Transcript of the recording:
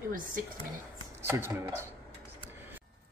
It was 6 minutes. 6 minutes.